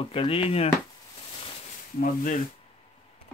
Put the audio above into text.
Поколения. Модель.